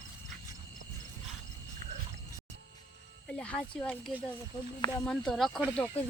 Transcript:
એટલે સાચી વાત કહેતા હતા ભગુડા, મન તો રખડતો કરી.